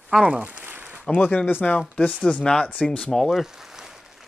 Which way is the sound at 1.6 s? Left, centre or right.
Left.